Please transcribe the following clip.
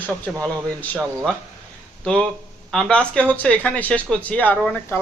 সবচেয়ে ভালো হবে ইনশাআল্লাহ। তো আমরা আজকে হচ্ছে এখানে শেষ করছি, আরও অনেক।